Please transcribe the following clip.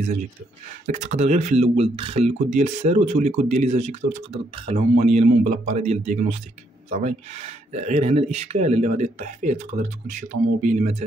Injecteurs. راك تقدر غير في الأول تدخل الكود ديال الساروت و les codes ديال les injecteurs تقدر تدخلهم manuellement ب l'appareil ديال ال diagnostic، صافي. غير هنا الاشكال اللي غادي تطيح فيه، تقدر تكون شي طوموبيل مثلا.